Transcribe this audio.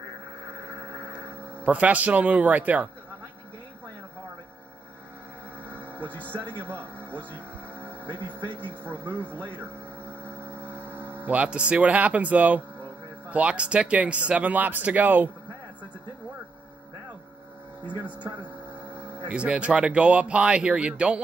Professional move right there. I like the game plan of Harvick. Was he setting him up? Was he maybe faking for a move later? We'll have to see what happens, though. Clock's ticking. 7 laps to go. Since it didn't work, now he's going to try to. He's going to try to go up high here. You don't